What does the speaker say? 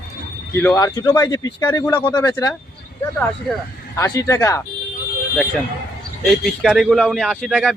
Kilo. আর ছোট ভাই, যে পিচকারিগুলো কত বেচরা? 80 টাকা। 80 টাকা। দেখছেন, এই পিচকারিগুলো উনি 80 টাকা।